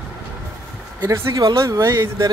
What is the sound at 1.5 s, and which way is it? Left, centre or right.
Speech, right.